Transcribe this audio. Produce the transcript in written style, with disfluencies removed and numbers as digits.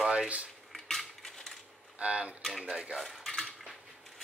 Trays, and in they go.